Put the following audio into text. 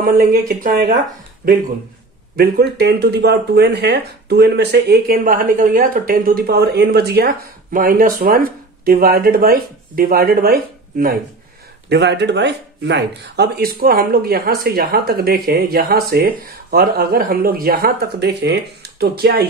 लेंगे, कितना आएगा, बिल्कुल बिल्कुल 10 to the power 2n है, 2n में से एक n बाहर निकल गया तो 10 to the power n बच गया, minus 1 divided by 9, divided by 9। अब इसको हम लोग यहां से यहां तक देखें, यहां से, और अगर हम लोग यहां तक देखें तो क्या